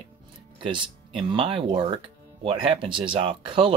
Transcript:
Because in my work, what happens is I'll color.